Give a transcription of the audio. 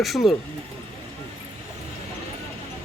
সুন্দর।